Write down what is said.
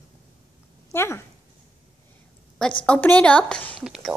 Yeah. Let's open it up. Go.